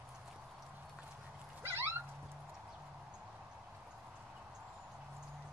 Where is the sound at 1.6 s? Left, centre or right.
Right.